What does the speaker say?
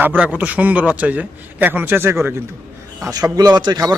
আবরা কত সুন্দর বাচ্চা, এই যে এখনো চেঁচে করে কিন্তু। আর সবগুলো বাচ্চাই খাবার।